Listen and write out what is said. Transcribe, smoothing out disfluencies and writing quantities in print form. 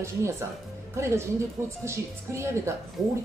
ジュニアさん。彼が尽力を尽くし作り上げた法律。